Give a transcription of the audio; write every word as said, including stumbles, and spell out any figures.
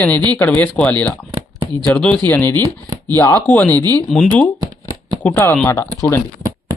అనేది ఇక్కడ వేసుకోవాలి. ఇలా ఈ జర్దోసి అనేది, ఈ ఆకు అనేది ముందు కుట్టాలన్నమాట. చూడండి.